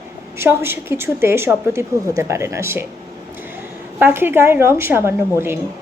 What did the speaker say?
সহসা কিছুতে সপ্রতিভ হতে পারে না সে। পাখির গায়ের রং সামান্য মলিন।